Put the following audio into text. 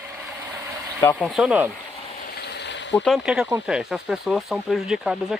Tá funcionando. Portanto, o que é que acontece? As pessoas são prejudicadas aqui.